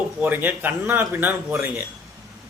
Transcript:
போகிறீங்க, கண்ணா பின்னான்னு போடுறீங்க.